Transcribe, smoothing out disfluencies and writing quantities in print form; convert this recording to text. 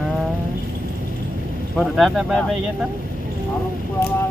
Tata bye bye કહેતા.